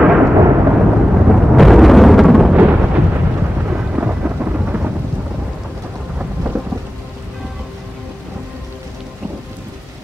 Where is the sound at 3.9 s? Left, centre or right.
Right.